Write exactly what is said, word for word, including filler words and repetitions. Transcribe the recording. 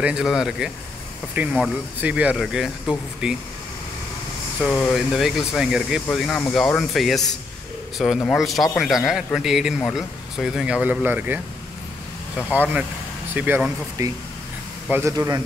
ரேஞ்சில் தான் இருக்குது. Fifteen model CPR இருக்குது, two fifty. So இந்த வெஹிக்கிள்ஸ்லாம் இங்கே இருக்குது. இப்போ பார்த்தீங்கன்னா நமக்கு R one five S. So இந்த மாடல் ஸ்டாப் பண்ணிட்டாங்க, twenty eighteen model. So இதுவும் இங்கே அவைலபிளாக இருக்குது. So Hornet, C B R one fifty, Pulsar two twenty.